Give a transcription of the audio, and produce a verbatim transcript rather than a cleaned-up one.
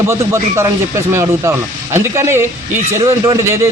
బతుకు బతుకుతారని చెప్పేసి మేము అడుగుతా ఉన్నాం. అందుకని ఈ చెరువు అటువంటిది ఏదైతే.